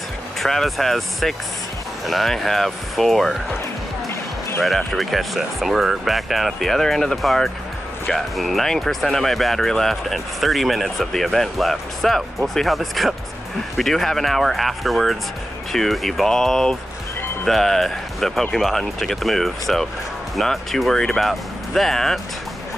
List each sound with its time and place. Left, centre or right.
0.4 s speech: centre
4.1 s music: left
4.6 s speech: centre